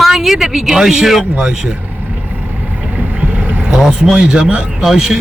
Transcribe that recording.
Ye de bir göreyim. Ayşe yok mu Ayşe? Asuman yiyeceğim ha. Ayşe.